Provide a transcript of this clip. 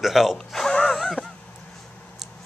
To help.